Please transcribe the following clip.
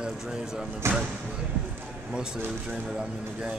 Have dreams that I'm in practice, but mostly they dream that I'm in the game.